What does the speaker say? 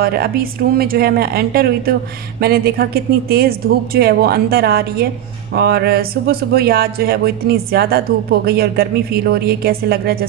और अभी इस रूम में जो है मैं एंटर हुई तो मैंने देखा कितनी तेज़ धूप जो है वो अंदर आ रही है और सुबह सुबह ही आज जो है वो इतनी ज़्यादा धूप हो गई है और गर्मी फ़ील हो रही है। कैसे लग रहा है।